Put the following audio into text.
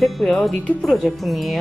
했고요. 니트프로 제품이에요.